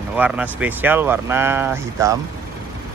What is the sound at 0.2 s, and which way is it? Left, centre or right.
Speech, centre.